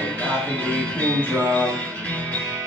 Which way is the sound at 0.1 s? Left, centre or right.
Centre.